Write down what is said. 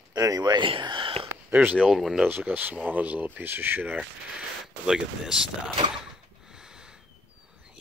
Anyway, there's the old windows. Look how small those little pieces of shit are. But look at this stuff.